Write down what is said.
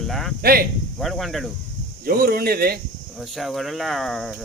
ఏయ్ వాడుకుంటాడు. ఎవరు ఉండేది? వడల.